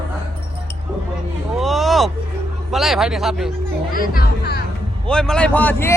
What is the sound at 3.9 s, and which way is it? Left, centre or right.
Speech, left.